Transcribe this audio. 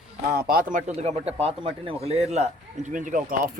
పాత మట్టి ఉంది కాబట్టి పాత మట్టిని ఒక లేయర్లా ఇంచుమించుగా ఒక హాఫ్.